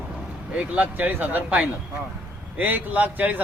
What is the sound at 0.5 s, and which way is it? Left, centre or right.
Speech, right.